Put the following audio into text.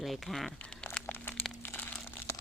เลยค่ะ